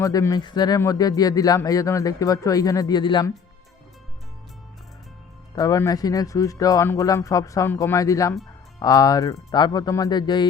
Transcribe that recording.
মধ্যে মিক্সারের মধ্যে দিয়ে দিলাম। এই যে তোমরা দেখতে পাচ্ছ এইখানে দিয়ে দিলাম। তারপর মেশিনের সুইচটা অন করলাম, সব সাউন্ড কমায় দিলাম। আর তারপর তোমাদের যেই